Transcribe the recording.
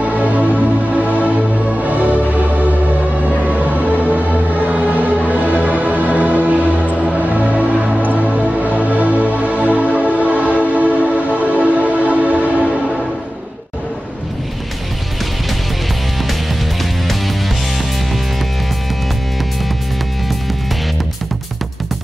(no speech)